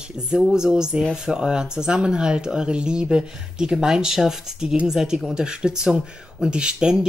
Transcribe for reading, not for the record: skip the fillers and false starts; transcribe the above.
So, so sehr für euren Zusammenhalt, eure Liebe, die Gemeinschaft, die gegenseitige Unterstützung und die ständige